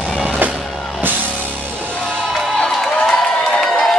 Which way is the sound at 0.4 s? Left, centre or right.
Right.